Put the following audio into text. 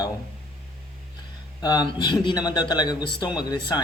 Hindi naman daw talaga gustong mag-resign.